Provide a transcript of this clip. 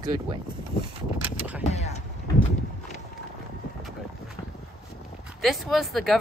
Goodwin. Okay. This was the